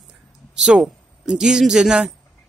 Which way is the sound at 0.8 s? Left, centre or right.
Centre.